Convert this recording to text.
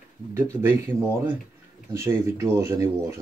Dip the beak in water and see if it draws any water.